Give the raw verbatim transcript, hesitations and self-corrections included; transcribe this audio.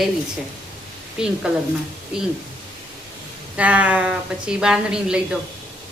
એવી છે પિંક કલરમાં, પિંક. કા પછી બાંધણી લઈ દો.